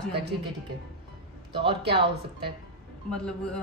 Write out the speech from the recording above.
ठीक है, ठीक है। तो और क्या हो सकता है? मतलब।